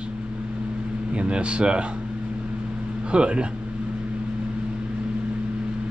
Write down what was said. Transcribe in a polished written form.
In this hood.